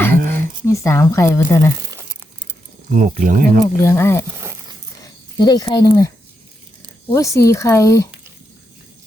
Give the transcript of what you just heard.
มีสามไข่บ่ตัวนะ งกเหลือง เนาะ งกเหลืองอ้าย นี่ได้อีกไข่หนึ่งนะ โอ้ย สี่ไข่